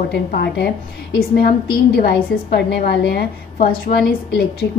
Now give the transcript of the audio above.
Important part है। इसमें हम तीन डिवाइसेस पढ़ने वाले हैं। First one is electric.